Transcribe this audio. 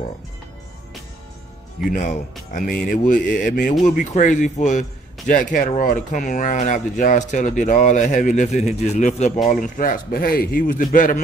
You know, I mean, it would be crazy for Jack Catterall to come around after Josh Taylor did all that heavy lifting and just lift up all them straps. But hey, he was the better